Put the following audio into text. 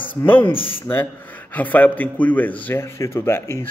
Mãos, né? Rafael Bittencourt e o Exército da